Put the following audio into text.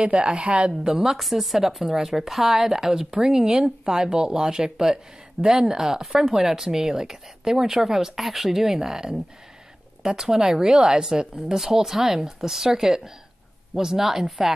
That I had the muxes set up from the Raspberry Pi, that I was bringing in 5-volt logic, but then a friend pointed out to me, like, they weren't sure if I was actually doing that. And that's when I realized that this whole time, the circuit was not in fact